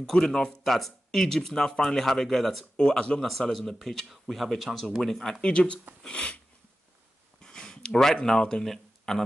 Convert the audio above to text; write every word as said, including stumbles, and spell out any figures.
Good enough that Egypt now finally have a guy that's, oh, as long as Salah is on the pitch, we have a chance of winning. And Egypt, right now, then an